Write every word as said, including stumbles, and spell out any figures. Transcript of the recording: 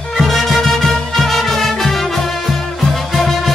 (no speech)